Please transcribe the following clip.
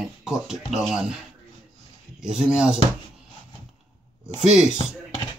Cut it down and you see me I say, face.